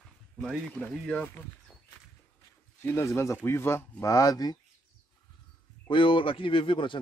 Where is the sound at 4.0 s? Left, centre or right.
Left.